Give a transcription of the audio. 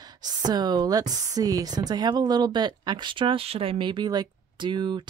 So let's see, since I have a little bit extra, should I maybe like do